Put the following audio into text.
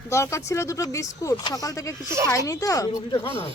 দরকার ছিল দুটো বিস্কুট, সকাল থেকে কিছু খাইনি তো। রুটিটা খাও না।